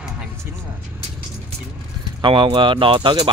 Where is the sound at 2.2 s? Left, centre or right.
Right.